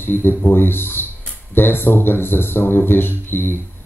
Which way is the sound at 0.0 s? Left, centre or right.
Left.